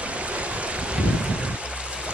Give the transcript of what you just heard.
(no speech)